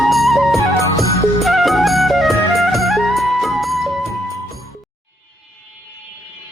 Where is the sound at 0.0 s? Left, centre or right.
Centre.